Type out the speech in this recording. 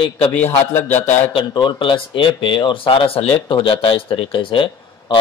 कभी हाथ लग जाता है Ctrl+A पे और सारा सेलेक्ट हो जाता है इस तरीके से।